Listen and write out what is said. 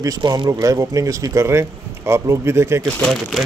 इसको हम लोग लाइव ओपनिंग इसकी कर रहे हैं, आप लोग भी देखें किस तरह के प्रिंट।